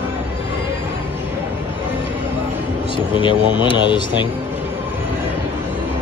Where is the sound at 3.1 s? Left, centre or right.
Left.